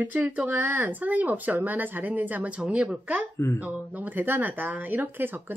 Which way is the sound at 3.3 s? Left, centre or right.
Left.